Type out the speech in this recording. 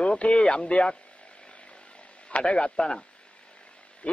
ලෝකයේ යම් දෙයක් හටගත්තා නම්.